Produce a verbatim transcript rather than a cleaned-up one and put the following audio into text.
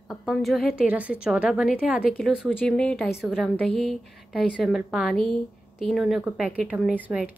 अप्पम जो है तेरह से चौदह बने थे आधे किलो सूजी में। ढाई सौ ग्राम दही, ढाई सौ एम एल पानी, तीन ओनियन को पैकेट हमने इसमें ऐड।